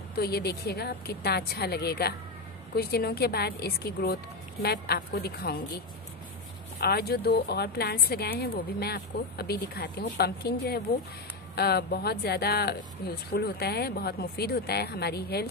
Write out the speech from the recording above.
तो ये देखिएगा आप कितना अच्छा लगेगा। कुछ दिनों के बाद इसकी ग्रोथ मैं आपको दिखाऊंगी। और जो दो और प्लांट्स लगाए हैं वो भी मैं आपको अभी दिखाती हूँ। पंपकिन जो है वो बहुत ज़्यादा यूज़फुल होता है, बहुत मुफीद होता है हमारी हेल्थ।